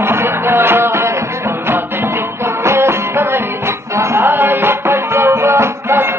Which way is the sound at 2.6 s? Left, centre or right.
Right.